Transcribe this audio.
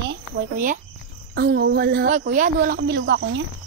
Eh, way kuya. Ang wala. Way kuya, duwa lang kabilog ako niya.